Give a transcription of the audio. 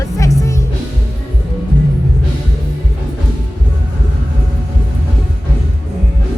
เซ็กซี่.